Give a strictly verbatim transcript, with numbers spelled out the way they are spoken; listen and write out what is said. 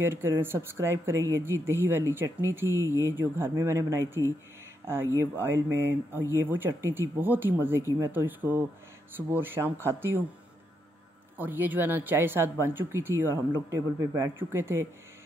Share करें, subscribe करें। ये जी दही वाली चटनी थी, ये जो घर में मैंने बनाई थी ये ऑयल में, और ये वो चटनी थी बहुत ही मज़े की। मैं तो इसको सुबह और शाम खाती हूँ। और ये जो है ना चाय साथ बन चुकी थी और हम लोग टेबल पे बैठ चुके थे।